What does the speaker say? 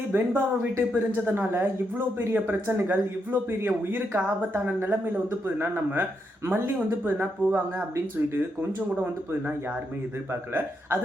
வெண்பாவை விட்டு பிரிஞ்சதுனால இவ்வளோ பெரிய பிரச்சனைகள், இவ்வளோ பெரிய உயிருக்கு ஆபத்தான நிலைமையில வந்து போதுன்னா நம்ம மல்லி வந்து போதுன்னா போவாங்க அப்படின்னு சொல்லிட்டு கொஞ்சம் கூட வந்து போதுன்னா யாருமே எதிர்பார்க்கல. அது.